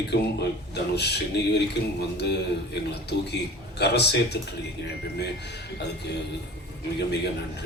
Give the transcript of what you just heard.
வரைக்கும் தனுஷ் இன்னைக்கு வரைக்கும் வந்து எங்களை தூக்கி கரை சேர்த்துட்டு இருக்கீங்க எப்பயுமே. அதுக்கு மிக மிக நன்றி.